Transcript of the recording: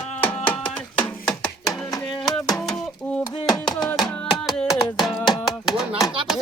લેબુ ઊભી બજારે જા. ના કાપે.